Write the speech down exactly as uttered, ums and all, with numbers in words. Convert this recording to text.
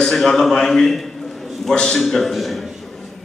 कैसे गालिब आएंगे? वर्शिप करते रहें।